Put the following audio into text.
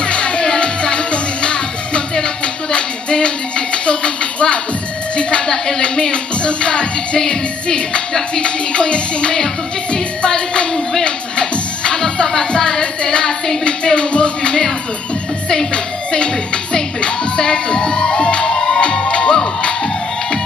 Realizar o combinado, manter a cultura vivendo de todos os lados, de cada elemento, dançar DJ MC, grafite e conhecimento, que se espalhe como um vento. A nossa batalha será sempre pelo movimento. Sempre, sempre, sempre, certo? Uou!